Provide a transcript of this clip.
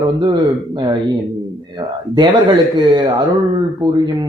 வந்து தேவர்களுக்கு அருள் புரியும்.